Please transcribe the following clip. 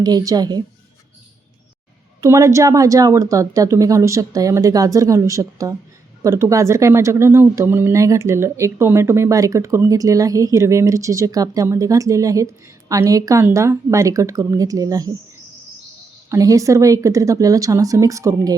घ्यायचे आहे. तुम्हाला ज्या भाज्या आवडतात त्या तुम्ही घालू शकता. यामध्ये गाजर घालू शकता, परंतु गाजर काय माझ्याकडे नव्हतं म्हणून मी नाही घातलेलं. एक टोमॅटो मी बारीक कट करून घेतलेला आहे. हिरव्या मिरचीचे काप त्यामध्ये घातलेले आहेत आणि एक कांदा बारीक कट करून घेतलेला आहे. आणि हे सर्व एकत्रित आपल्याला छान असं मिक्स करून घ्यायचं.